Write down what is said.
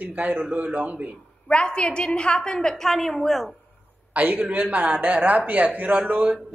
Chin kai ro loy long be. Raphia didn't happen, but Panium will. Ayi ke lwel manade Raphia ki ro loy.